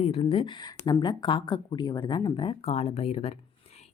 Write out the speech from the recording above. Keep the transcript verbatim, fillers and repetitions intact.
இருந்து நம்மளை காக்கக்கூடியவர் தான் நம்ம கால பைரவர்.